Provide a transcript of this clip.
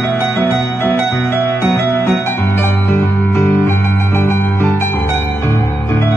(no speech)